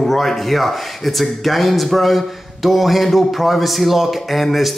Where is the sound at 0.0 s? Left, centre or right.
Centre.